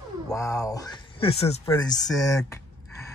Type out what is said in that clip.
Wow, this is pretty sick.